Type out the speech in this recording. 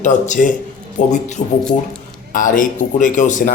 এটা হচ্ছে পবিত্র পুকুর, আর এই পুকুরে কেউ স্নান।